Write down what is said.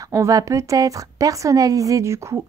On va peut-être personnaliser du coup.